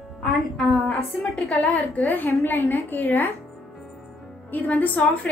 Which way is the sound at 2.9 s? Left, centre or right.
Left.